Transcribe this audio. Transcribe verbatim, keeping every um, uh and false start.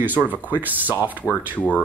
Sort of a quick software tour.